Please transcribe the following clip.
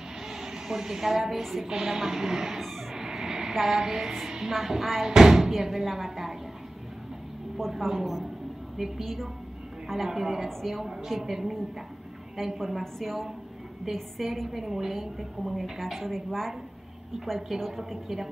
Porque cada vez se cobran más vidas, cada vez más almas pierden la batalla. Por favor, le pido a la Federación que permita la información de seres benevolentes, como en el caso de Esvari y cualquier otro que quiera.